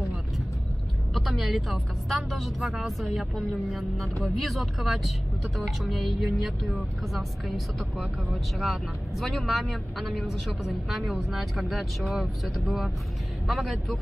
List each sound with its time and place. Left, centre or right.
1.1 s speech: centre